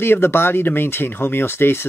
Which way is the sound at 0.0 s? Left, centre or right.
Left.